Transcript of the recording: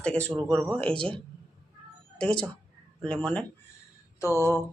থেকে শুরু করব। এই যে দেখেছো লেমনের, তো।